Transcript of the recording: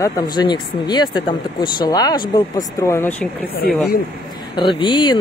Да, там жених с невестой, там такой шалаш был построен, очень красиво. Раввин. Раввин.